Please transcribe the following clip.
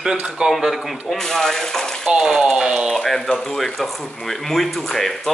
Punt gekomen dat ik hem moet omdraaien. Oh, en dat doe ik toch goed, moet je toegeven, toch?